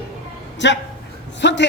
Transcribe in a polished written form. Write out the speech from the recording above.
자, 선택.